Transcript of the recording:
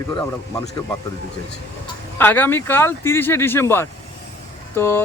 করে আমরা মানুষকে বার্তা দিতে চাইছি। আগামীকাল 30শে ডিসেম্বর, তো।